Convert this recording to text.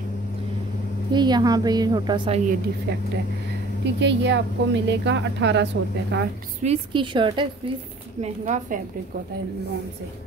ये यहाँ पे ये छोटा सा ये डिफेक्ट है, ठीक है। ये आपको मिलेगा 1800 रुपये का। स्विस की शर्ट है, स्विस महंगा फैब्रिक होता है लॉन से।